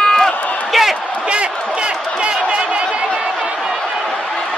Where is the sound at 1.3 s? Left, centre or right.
Right.